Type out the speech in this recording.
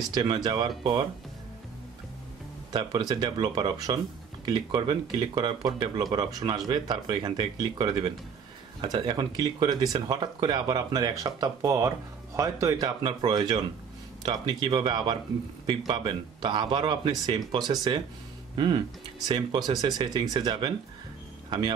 সিস্টেমে যাওয়ার পর তারপরে হচ্ছে developer option click করবেন। ক্লিক করার পর ডেভেলপার অপশন আসবে, তারপর এখান থেকে ক্লিক করে দিবেন। আচ্ছা, এখন ক্লিক করে দিচ্ছেন, হঠাৎ করে আবার আপনার এক সপ্তাহ পর হয়তো এটা আপনার প্রয়োজন, তো আপনি কিভাবে আবার পাবেন? তো আবারও আপনি সেম প্রসেসে সেটিংসে যাবেন। আমি